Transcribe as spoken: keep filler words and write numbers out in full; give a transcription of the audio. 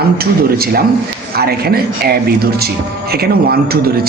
Two ধরেছিলাম আর এখানে A B ধরছি। এখানে ওয়ান টু ধরেছি।